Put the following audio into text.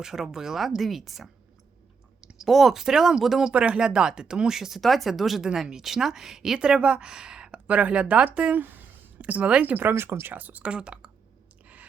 Робила, дивіться. По обстрілам будемо переглядати, тому що ситуація дуже динамічна і треба переглядати з маленьким проміжком часу, скажу так.